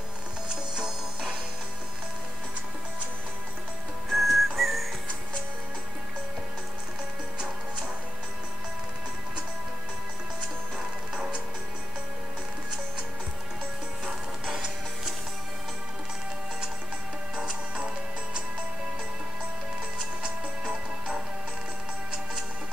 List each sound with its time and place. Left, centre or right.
0.5 s music: centre
4.1 s music: centre
11.1 s music: right
14.0 s music: centre
17.4 s music: centre
20.0 s music: centre